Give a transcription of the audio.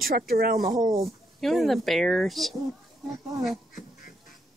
Trucked around the whole You and the bears. Not gonna.